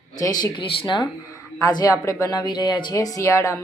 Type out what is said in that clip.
જય શ્રી કૃષ્ણ. આજે આપણે બનાવી રહ્યા છીએ શિયાળામાં.